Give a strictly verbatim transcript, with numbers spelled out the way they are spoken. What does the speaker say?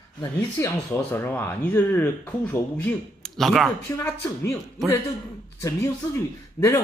那你这样说，说实话，你这是口说无凭。老高，你这凭啥证明？你这这真凭实据，你得让。